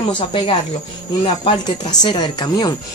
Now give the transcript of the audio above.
Vamos a pegarlo en la parte trasera del camión.